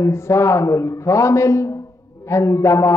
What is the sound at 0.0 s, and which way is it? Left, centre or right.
A man's voice, left.